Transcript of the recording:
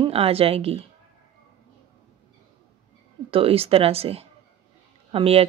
आ जाएगी। तो इस तरह से हम ये।